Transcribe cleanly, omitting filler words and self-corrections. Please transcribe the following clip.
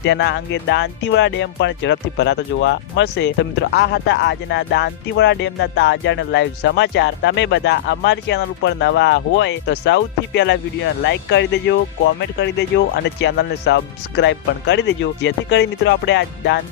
તેના અંગે દાંતીવાડા ડેમ પણ ઝડપથી ભરાતો જોવા મળશે. તો મિત્રો, આ હતા આજના દાંતીવાડા ડેમના તાજા અને લાઈવ સમાચાર. તમે બધા અમારી ચેનલ ઉપર નવા હોય તો સૌથી પહેલા વિડીયોને લાઈક કરી દેજો, કોમેન્ટ કરી દેજો અને ચેનલને સબસ્ક્રાઇબ પણ કરી દેજો, જેથી કરી મિત્રો આપણે આ.